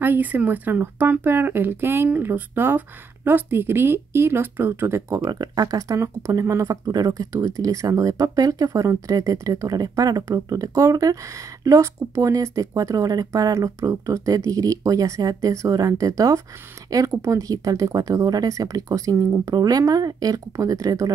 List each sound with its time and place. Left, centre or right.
0.0 s speech: right
5.3 s speech: right
19.5 s speech: right